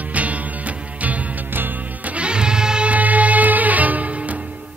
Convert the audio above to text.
(no speech)